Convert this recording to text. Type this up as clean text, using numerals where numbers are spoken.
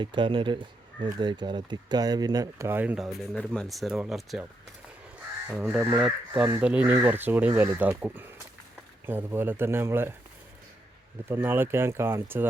കഴിക്കാനൊരു ഇതായിക്കാരം. തിക്കായ പിന്നെ കായ ഉണ്ടാവില്ല, പിന്നെ ഒരു മത്സര വളർച്ചയാവും. അതുകൊണ്ട് നമ്മളെ പന്തൽ ഇനിയും കുറച്ചുകൂടി വലുതാക്കും. അതുപോലെ തന്നെ നമ്മളെ ഇതിപ്പോൾ നാളൊക്കെ ഞാൻ കാണിച്ചതാണ്.